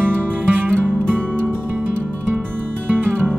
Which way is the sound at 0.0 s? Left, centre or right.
Right.